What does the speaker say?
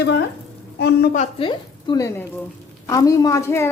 এবার অন্য পাত্রে তুলে নেব। আমি মাঝে।